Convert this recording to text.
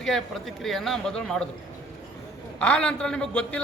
ಪ್ರತಿಕ್ರಿಯೆಯನ್ನು ಮೊದಲು ಮಾಡಿದ್ರು. ಆ ನಂತರ ನಿಮಗೆ ಗೊತ್ತಿಲ್ಲ.